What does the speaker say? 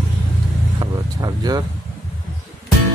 Kabel charger.